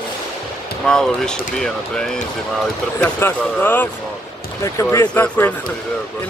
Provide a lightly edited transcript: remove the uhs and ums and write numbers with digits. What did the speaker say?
Malo više bije na treninzima, ali trpi se, tako, šta da radimo. Neka bije tako i na